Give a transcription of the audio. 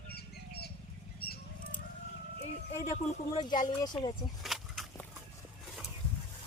এই দেখুন কুমড়োর জালি এসে গেছে।